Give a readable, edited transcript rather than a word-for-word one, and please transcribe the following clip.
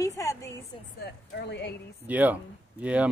He's had these since the early 80s. Yeah. Yeah.